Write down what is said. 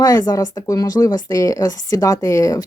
Зараз такої можливості сідати в